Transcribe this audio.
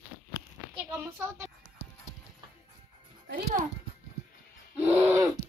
Ces kuv mus xauj. Karibu.